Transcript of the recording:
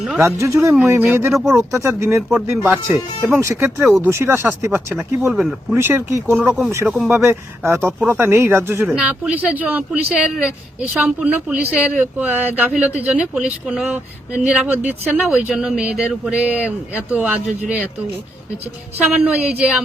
রাজ্য জুড়ে মেয়েদের ওপর অত্যাচার দিনের পর দিন বাড়ছে এবং সেক্ষেত্রে দোষীরা শাস্তি পাচ্ছে না, কি বলবেন? পুলিশের কি কোনো রকম সেরকম ভাবে তৎপরতা নেই রাজ্য জুড়ে? না, পুলিশের সম্পূর্ণ পুলিশের গাফিলতির জন্য পুলিশ কোনো নিরাপদ দিচ্ছে না, ওই জন্য মেয়েদের উপরে এত আজ জুড়ে এত হচ্ছে। সামান্য এই যে।